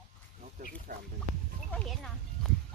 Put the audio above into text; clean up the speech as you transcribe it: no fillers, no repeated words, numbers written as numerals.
เอาแต่ที่ถามเป็น กูก็เห็นนะ